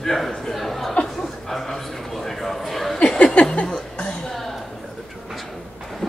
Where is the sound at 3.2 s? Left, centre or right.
Left.